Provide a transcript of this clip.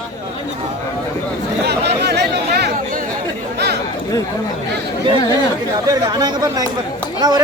அண்ணா, இங்க பாருங்க, இங்க பாருங்க. அண்ணா, ஒரே.